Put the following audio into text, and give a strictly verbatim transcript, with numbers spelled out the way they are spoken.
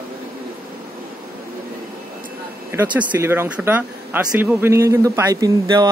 এটা হচ্ছে স্লিভের অংশটা। আর স্লিভ ওপেনিং এ কিন্তু পাইপিং দেওয়া।